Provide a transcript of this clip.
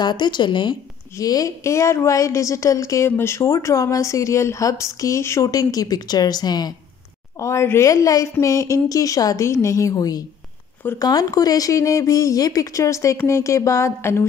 बताते चलें, ये ARY digital के मशहूर drama serial hubs की शूटिंग की पिक्चर्स हैं और रियल लाइफ में इनकी शादी नहीं हुई। फुरकान कुरैशी ने भी ये पिक्चर्स देखने के बाद।